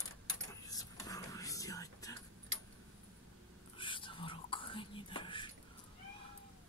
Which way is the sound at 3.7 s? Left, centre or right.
Centre.